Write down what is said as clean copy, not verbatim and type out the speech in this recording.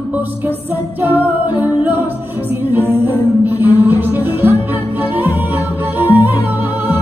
Que se lloren los silencios. Anda, jaleo, jaleo.